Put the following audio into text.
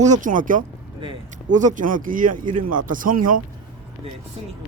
우석중학교? 네. 우석중학교 이름 아까 성효? 네, 승효.